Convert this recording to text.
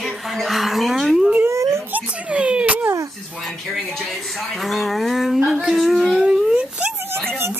I'm gonna get you. This is why I'm carrying a giant sign. I'm gonna get you.